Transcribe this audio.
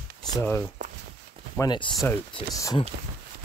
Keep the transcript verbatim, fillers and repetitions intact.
So when it's soaked, it's